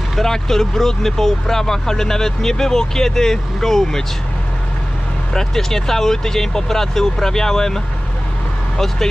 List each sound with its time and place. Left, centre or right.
0.1 s speech: centre
5.3 s speech: centre